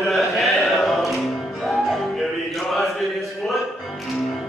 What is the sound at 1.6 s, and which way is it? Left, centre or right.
Music, centre.